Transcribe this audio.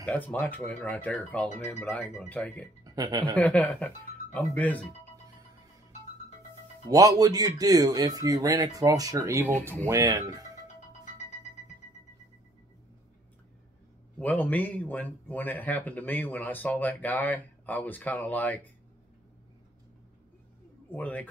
That's my twin right there calling in, but I ain't going to take it. I'm busy. What would you do if you ran across your evil twin? Well, me, when it happened to me, when I saw that guy, I was kind of like, what do they